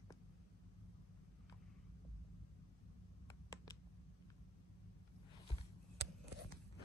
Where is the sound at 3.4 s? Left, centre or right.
Centre.